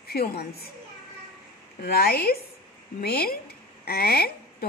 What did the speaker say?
Few months. Rice, mint and